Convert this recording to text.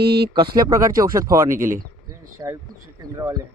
कसल्या प्रकारची औषध फवारणी केली? ते शाही कृषी केंद्रवाले.